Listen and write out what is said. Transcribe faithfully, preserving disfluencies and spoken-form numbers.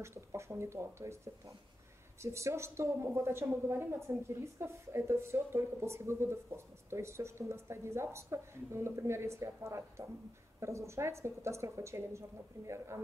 Что-то пошло не то. То есть это все, все, что вот о чем мы говорим, оценки рисков, это все только после вывода в космос. То есть все, что на стадии запуска, ну, например, если аппарат там разрушается, ну, катастрофа Челленджер, например, она